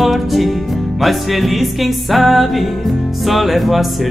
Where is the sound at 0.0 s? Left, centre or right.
Centre.